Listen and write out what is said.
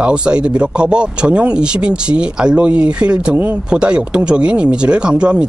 Outside mirror 커버, 전용 20인치 alloy 휠 등 보다 역동적인 이미지를 강조합니다.